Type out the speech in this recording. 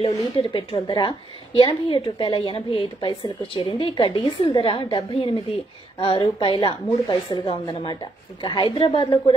Litre petrol ధర 87 రూపాయల 85 పైసలకు చేరింది. ఇక డీజిల్ ధర 78 రూపాయల 3 పైసలుగా ఉందన్నమాట. ఇక హైదరాబాద్ లో కూడా.